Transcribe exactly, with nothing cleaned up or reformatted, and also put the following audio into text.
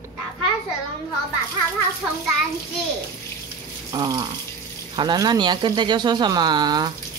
打开水龙头，把泡泡冲干净。哦，好了，那你要跟大家说什么？